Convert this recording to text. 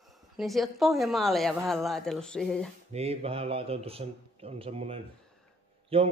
Niin sä oot pohjamaaleja vähän laitellut siihen. Ja Niin, vähän laitoin, tuossa on semmonen.